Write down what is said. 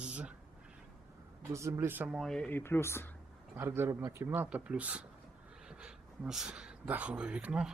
До землі самої, і плюс гардеробна кімната, плюс у нас дахове вікно.